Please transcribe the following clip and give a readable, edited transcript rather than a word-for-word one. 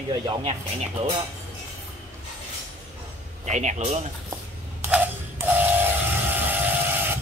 Giờ dọn nha, chạy nẹt lửa đó, chạy nẹt lửa đó nè.